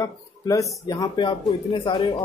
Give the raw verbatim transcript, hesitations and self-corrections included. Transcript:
Plus यहाँ पे आपको इतने सारे।